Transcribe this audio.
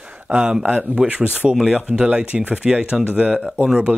which was formerly up until 1858 under the Honourable